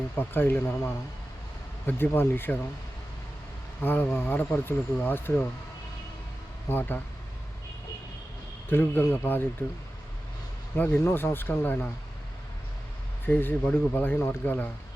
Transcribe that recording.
పక్కా ఇల్లు నిర్మాణం, మద్యపాన నిషేధం, ఆడపడుచులకు ఆస్తిలో వాటా, తెలుగు గంగ ప్రాజెక్టు, ఇలాగ ఎన్నో సంస్కరణలు ఆయన చేసి బడుగు బలహీన వర్గాల.